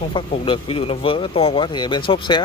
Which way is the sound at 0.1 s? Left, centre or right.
Centre.